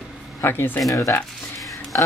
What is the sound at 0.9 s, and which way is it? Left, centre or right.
Speech, left.